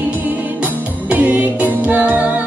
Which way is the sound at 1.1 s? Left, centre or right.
Right.